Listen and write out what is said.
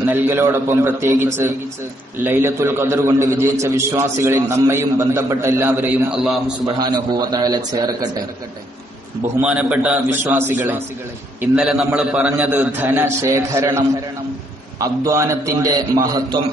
നൽകലോടൊപ്പം പ്രത്യേകിച്ച് ലൈലത്തുൽ ഖദർ കൊണ്ട് വിജയിച്ച വിശ്വാസികളിൽ നമ്മയും ബന്ധപ്പെട്ട എല്ലാവരെയും അല്ലാഹു സുബ്ഹാനഹു വ തആല ചേർക്കട്ടെ. ബഹുമാനപ്പെട്ട വിശ്വാസികളെ, ഇന്നലെ നമ്മൾ പറഞ്ഞത് ധനശേഖരണം, അധ്വാനത്തിന്റെ മഹത്വം.